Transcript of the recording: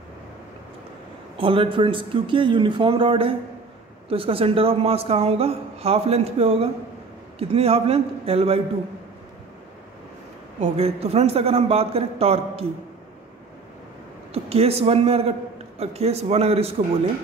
Alright friends, क्योंकि ये uniform rod है तो इसका centre of mass कहाँ होगा, हाफ लेंथ पे होगा। कितनी half length, L/2। Okay, तो फ्रेंड्स अगर हम बात करें टॉर्क की, तो केस वन में अगर केस वन अगर इसको बोलें।